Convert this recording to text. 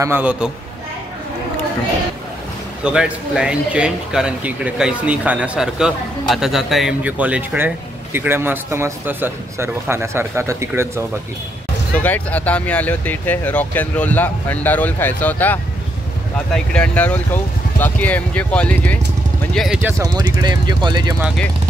मागवतो. So guys, plan change, कारण की इकडे काहीच नाही खाण्यासारखं. आता जाता MJ कॉलेजकडे, तिकडे मस्त मस्त सर्व खाण्यासारखं. आता तिकडेच जाऊ बाकी. सो गाईड्स, आता आम्ही आले होते इथे रॉक अँड रोलला, अंडा रोल खायचा होता. आता इकडे अंडा रोल खाऊ. बाकी MJ college आहे, म्हणजे याच्या समोर इकडे MJ college आहे मागे.